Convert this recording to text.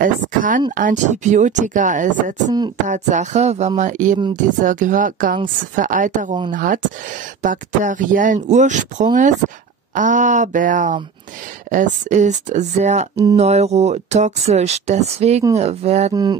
Es kann Antibiotika ersetzen, Tatsache, wenn man eben diese Gehörgangsvereiterungen hat, bakteriellen Ursprunges, aber es ist sehr neurotoxisch. Deswegen werden